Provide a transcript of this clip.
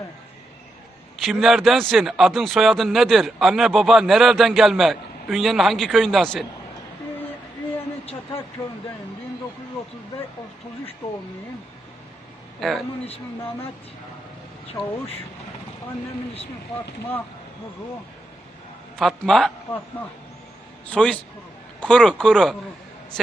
Kimlerdensin? Adın soyadın nedir? Anne baba nereden gelme? Ünye'nin hangi köyündensin? Ünye'nin Çatak köyündeyim. 1935 33 doğumluyum. Evet. Babamın ismi Mehmet Çavuş. Annemin ismi Fatma Kuru. Fatma Fatma Soy Kuru Kuru. Kuru.